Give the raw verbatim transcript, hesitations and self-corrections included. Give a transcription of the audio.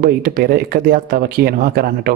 ඊට පෙර එක දෙයක් තව කියනවා කරන්නට.